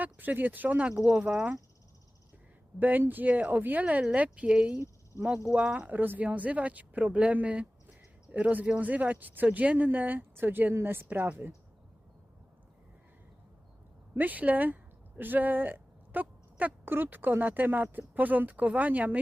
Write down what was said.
Tak przewietrzona głowa będzie o wiele lepiej mogła rozwiązywać problemy, rozwiązywać codzienne sprawy. Myślę, że to tak krótko na temat porządkowania.